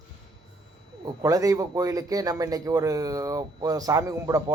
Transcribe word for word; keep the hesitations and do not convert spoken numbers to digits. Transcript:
குலதெய்வ கோயிலுக்கே நம்ம இன்றைக்கி ஒரு சாமி கும்பிட போ.